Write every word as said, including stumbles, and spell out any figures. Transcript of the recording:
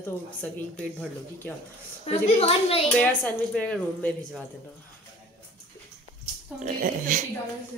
तो सभी पेट भर लोगी क्या? मुझे भी मेरा सैंडविच मेरे रूम में भिजवा देना।